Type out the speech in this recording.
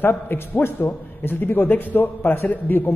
Está expuesto, es el típico texto para ser